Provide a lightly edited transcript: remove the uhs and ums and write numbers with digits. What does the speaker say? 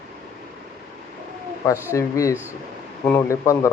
520 गुणिले 15.